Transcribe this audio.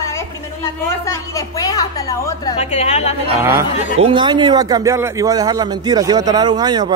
Vez primero una cosa y después hasta la otra. Para que dejara la Ajá. Un año iba a cambiar, iba a dejar la mentira, se iba a tardar un año.